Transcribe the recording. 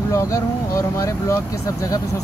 Blogger हूँ और हमारे ब्लॉग के सब जगह पे।